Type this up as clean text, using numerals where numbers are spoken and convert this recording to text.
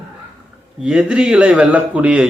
எதிரிகளை வெல்லக்கூடிய